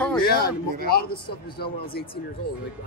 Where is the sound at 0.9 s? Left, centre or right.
Left.